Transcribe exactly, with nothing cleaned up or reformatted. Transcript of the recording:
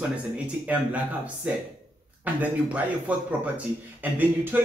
One as an A T M, like I've said, and then you buy your fourth property, and then you take.